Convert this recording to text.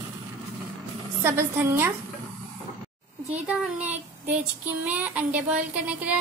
सब्ज़ धनिया। जी तो हमने एक देचकी में अंडे बॉईल करने के लिए।